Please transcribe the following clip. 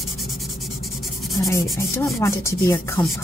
But I don't want it to be a